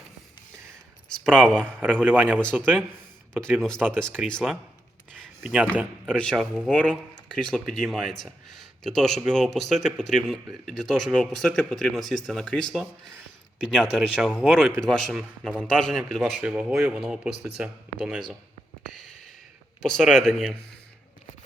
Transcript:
Справа регулювання висоти. Потрібно встати з крісла, підняти рычаг вгору, крісло підіймається. Для того, щоб його опустити, потрібно сісти на крісло, підняти рычаг вгору, і під вашим навантаженням, під вашою вагою воно опуститься донизу. Посередині.